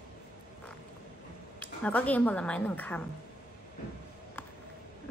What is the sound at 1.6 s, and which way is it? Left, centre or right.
Speech, centre.